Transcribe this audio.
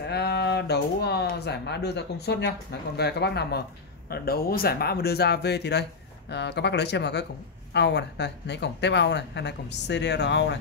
Đấu giải mã đưa ra công suất nhá. Đấy, còn về các bác nào mà đấu giải mã mà đưa ra AV thì đây, các bác lấy cho em vào cái cổng out này, đây lấy cổng tape out này hay là cổng CDR out này.